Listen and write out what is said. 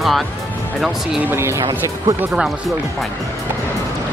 Hot. I don't see anybody in here. I'm gonna take a quick look around. Let's see what we can find.